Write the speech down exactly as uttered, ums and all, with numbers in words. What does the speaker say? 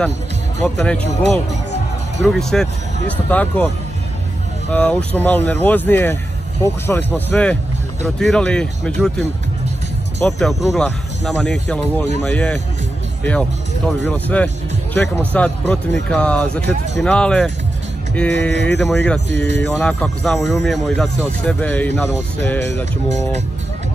Lopta neće u gol. Drugi set isto tako, uh, ušli smo malo nervoznije, pokušali smo sve, rotirali, međutim lopta je okrugla, nama nije htjela u gol, njima je. I evo, to bi bilo sve. Čekamo sad protivnika za četvrtfinale i idemo igrati onako kako znamo i umijemo i dati sve od sebe i nadamo se da ćemo.